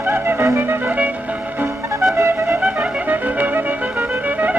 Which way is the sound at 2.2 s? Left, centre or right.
Right.